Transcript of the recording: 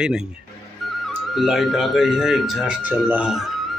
ही नहीं है। लाइट आ गई है, एग्जॉस्ट चल रहा है।